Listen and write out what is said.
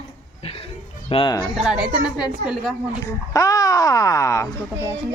Ready అవుతున్నా friends పెళ్లిగా ముందుకు. ఒక ఫ్యాషన్.